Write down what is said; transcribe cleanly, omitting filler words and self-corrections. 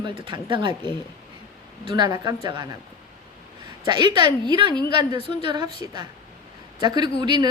말도 당당하게 해. 눈 하나 깜짝 안 하고. 자, 일단 이런 인간들 손절합시다. 자, 그리고 우리는.